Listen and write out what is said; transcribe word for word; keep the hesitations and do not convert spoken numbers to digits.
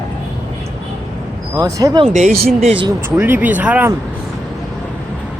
어, 새벽 네 시인데 지금 졸리비 사람.